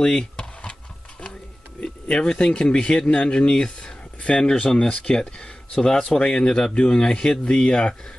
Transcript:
Everything can be hidden underneath fenders on this kit. So that's what I ended up doing. I hid the